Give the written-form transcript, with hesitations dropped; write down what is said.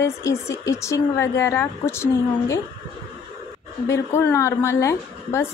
इस इचिंग वगैरह कुछ नहीं होंगे, बिल्कुल नॉर्मल है। बस।